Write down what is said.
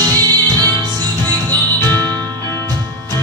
To be gone.